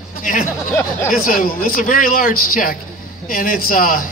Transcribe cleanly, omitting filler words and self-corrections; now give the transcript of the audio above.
And it's a very large check, and it's